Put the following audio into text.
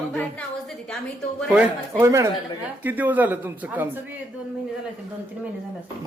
बाहेर आवाज देते आम्ही तो. होय होय मॅडम, किती दिवस झालं तुमचं काम? आमचं बी 2 महिने झाले असेल, 2-3 महिने झाले असेल.